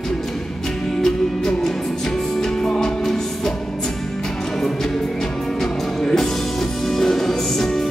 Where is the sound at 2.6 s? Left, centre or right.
Centre.